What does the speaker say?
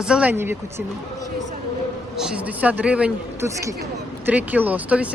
Зелені в яку ціну? 60 гривень. Тут скільки? 3 кіло. 180.